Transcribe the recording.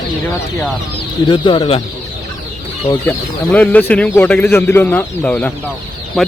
26. 26 അല്ലേ? ഓക്കെ. നമ്മൾ എല്ലാ ശനിയും കോട്ടക്കൽ ചന്തയിൽ വന്നാൽ ഉണ്ടാവില്ല.